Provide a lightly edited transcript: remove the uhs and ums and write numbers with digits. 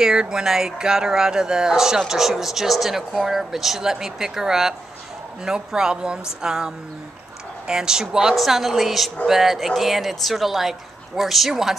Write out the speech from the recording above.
Scared when I got her out of the shelter. She was just in a corner, but she let me pick her up. No problems. And she walks on a leash, but again, it's sort of like where she wants.